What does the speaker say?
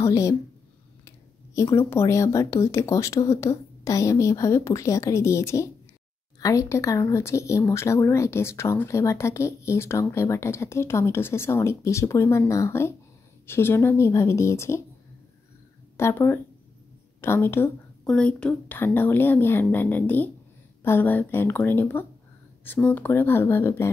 তাহলে এগুলো পরে আবার তুলতে কষ্ট হতো, তাই আমি এভাবে পুঁটলি আকারে দিয়েছি। আরেকটা কারণ হচ্ছে এই মশলাগুলোর একটা স্ট্রং ফ্লেভার থাকে, এই স্ট্রং ফ্লেভারটা যাতে টমেটো সসে অনেক বেশি পরিমাণ না হয় সেজন্য আমি এভাবে দিয়েছি। তারপর টমেটোগুলো একটু ঠান্ডা হলে আমি হ্যান্ড ব্লেন্ডার দিয়ে ভালোভাবে ব্লেন্ড করে নেব, স্মুথ করে ভালোভাবে ব্লেন্ড।